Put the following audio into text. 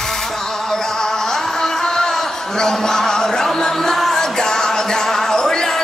Roma, Roma, ma, ga, ga, ooh la.